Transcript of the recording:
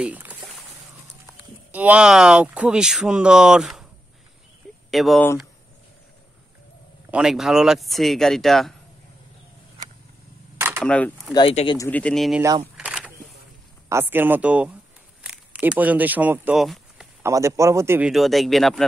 Wow, খুবই সুন্দর এবং অনেক ভালো লাগছে গাড়িটা। আমরা গাড়িটাকে ঝুড়িতে নিয়ে নিলাম। আজকের মতো এই পর্যন্তই সমাপ্ত। আমাদের পরবর্তী ভিডিও দেখবেন আপনারা।